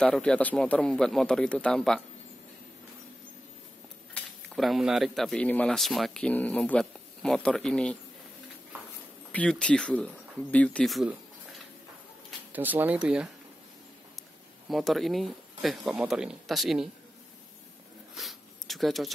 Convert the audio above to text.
Taruh di atas motor membuat motor itu tampak kurang menarik, tapi ini malah semakin membuat motor ini beautiful, beautiful. Dan selain itu ya, motor ini, tas ini juga cocok.